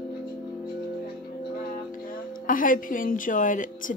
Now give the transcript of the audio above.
I hope you enjoyed